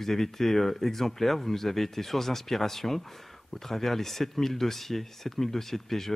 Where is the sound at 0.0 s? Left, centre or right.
Centre.